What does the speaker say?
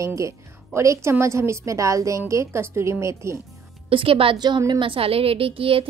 और 1 चम्मच हम इसमें डाल देंगे कस्तूरी मेथी। उसके बाद जो हमने मसाले रेडी किए थे।